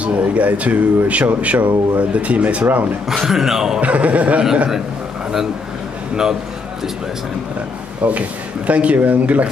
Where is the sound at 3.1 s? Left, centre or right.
Centre.